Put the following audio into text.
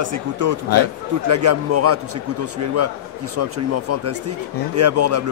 Ces couteaux, toute la gamme Mora, tous ces couteaux suédois qui sont absolument fantastiques et abordables.